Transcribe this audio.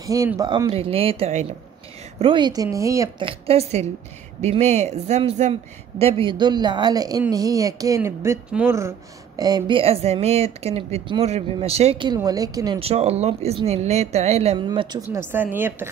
بأمر الله تعالى. رؤية ان هي بتغتسل بماء زمزم ده بيدل على ان هي كانت بتمر بأزمات، كانت بتمر بمشاكل، ولكن ان شاء الله بإذن الله تعالى لما تشوف نفسها ان هي.